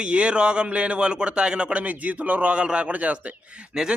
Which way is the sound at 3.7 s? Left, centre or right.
Centre.